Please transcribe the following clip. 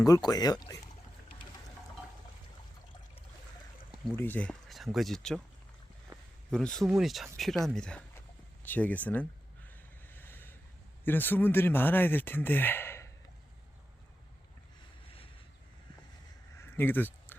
잠글 거예요. 물이 이제 잠궈졌죠? 이런 수문이 참 필요합니다. 지역에서는 이런 수문들이 많아야 될 텐데 여기도.